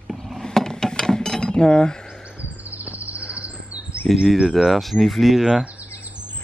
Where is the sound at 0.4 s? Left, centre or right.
Centre.